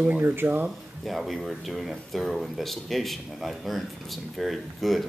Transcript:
Doing your job? Yeah, we were doing a thorough investigation, and I learned from some very good